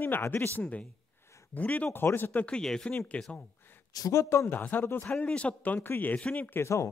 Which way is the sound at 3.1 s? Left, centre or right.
Left.